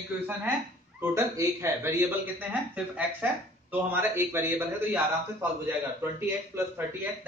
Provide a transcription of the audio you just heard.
Equation है? Total एक है। वेरिएबल कितने हैं? सिर्फ x है, तो हमारा एक वेरिएबल है, तो ये आराम से सॉल्व हो जाएगा। 20x plus 30x।